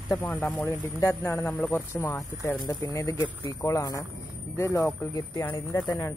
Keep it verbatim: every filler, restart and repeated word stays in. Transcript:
പാണ്ടാമോളി ഉണ്ട്. ഇതിന്റെ അകത്തുനിന്നാണ് നമ്മൾ കുറച്ച് മാറ്റി തരുന്നത്. പിന്നെ ഇത് ഗപ്പിക്കോളാണ്, ഇത് ലോക്കൽ ഗപ്പിയാണ്. ഇതിന്റെ അകത്ത് തന്നെ.